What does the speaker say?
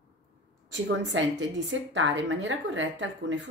Ci consente di settare in maniera corretta alcune